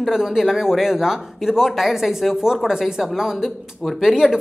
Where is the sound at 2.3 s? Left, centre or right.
Centre.